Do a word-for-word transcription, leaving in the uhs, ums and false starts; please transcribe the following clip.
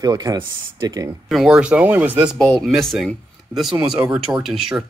Feel it kind of sticking. Even worse, not only was this bolt missing, this one was over torqued and stripped.